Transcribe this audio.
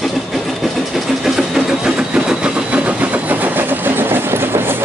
(no speech)